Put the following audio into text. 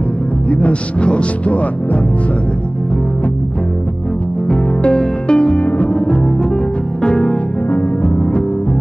Di nascosto a danzare.